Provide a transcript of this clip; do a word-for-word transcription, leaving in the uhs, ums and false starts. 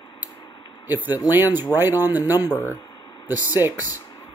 If it lands right on the number, the six,